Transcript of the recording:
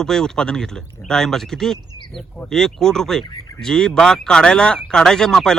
रुपये उत्पादन घेतलं डाळिंबाचं. किती? 1 कोट रुपये. जी बाग काढायच्या मापायला.